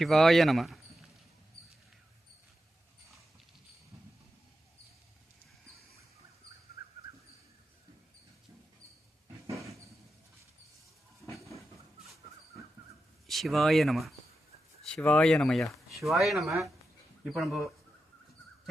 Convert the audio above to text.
சிவாய நம. சிவாய நம. சிவாய நமயா. சிவாய நம. இப்போ நம்ம.